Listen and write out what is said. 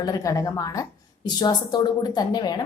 ഒരു ഘടകമാണ്. വിശ്വാസത്തോടു കൂടി തന്നെ വേണം.